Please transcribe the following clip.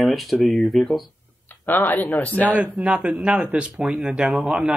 Damage to the vehicles? I didn't notice that. Not at this point in the demo. I'm not.